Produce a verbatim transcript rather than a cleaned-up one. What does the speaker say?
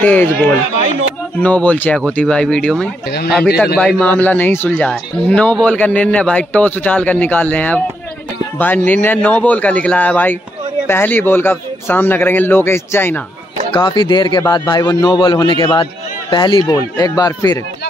तेज ball, no ball check होती भाई video में। अभी तक भाई मामला नहीं सुलझा है। नो बॉल का निर्णय भाई टॉस उछाल कर निकाल रहे हैं। अब भाई निर्णय नो बॉल का निकला है भाई। पहली बॉल का सामना करेंगे लोकेश चाइना। काफी देर के बाद भाई वो नो बॉल होने के बाद पहली बॉल एक बार फिर।